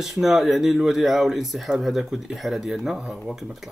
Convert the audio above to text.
شفنا يعني الوديعة والانسحاب، هذا كود الاحاله ديالنا، ها هو كما.